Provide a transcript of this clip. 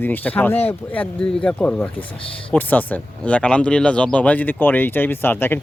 জিনিসটা সামনে 1-2 বিঘা করবো আর কি চাষ। করতে আছেন। যাক আলহামদুলিল্লাহ, জব্বার ভাই যদি করে এই টাইপের চাষ দেখেন।